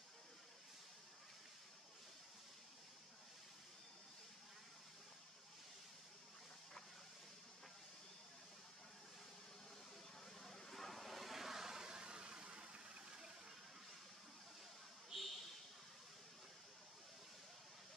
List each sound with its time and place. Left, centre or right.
10.4 s vehicle: centre
11.6 s vehicle: centre
11.9 s vehicle: right
15.1 s a sound: centre